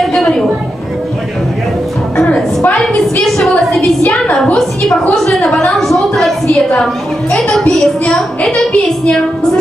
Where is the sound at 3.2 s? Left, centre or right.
Centre.